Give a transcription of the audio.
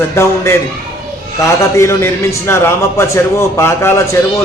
శ్రద్ధ ఉండేది. కాకతీయులు నిర్మించిన రామప్ప చెరువు, పాకాల చెరువు,